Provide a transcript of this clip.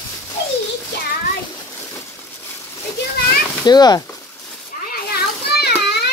Cái gì vậy trời? Được chưa ba? Chưa. Trời ơi, quá à.